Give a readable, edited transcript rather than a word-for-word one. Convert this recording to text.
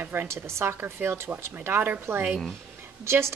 I've run to the soccer field to watch my daughter play. Just